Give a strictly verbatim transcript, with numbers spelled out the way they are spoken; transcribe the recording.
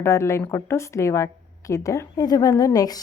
Line ಕೊಟ್ಟು sleeve ಹಾಕಿದ್ದೆ. ಇದು ಬಂದು ನೆಕ್ಸ್ಟ್.